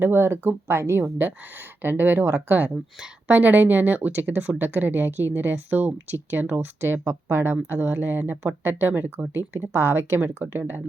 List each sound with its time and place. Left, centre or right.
0.0 s speech: right
7.8 s speech: right